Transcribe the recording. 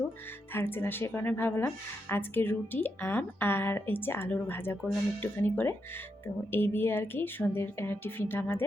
থাকছে না, সে কারণে ভাবলাম আজকে রুটি, আম আর এই যে আলুর ভাজা করলাম একটুখানি করে। তো এই দিয়ে আর কি সন্ধ্যের টিফিনটা আমাদের।